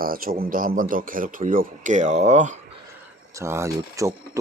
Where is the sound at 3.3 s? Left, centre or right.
Centre.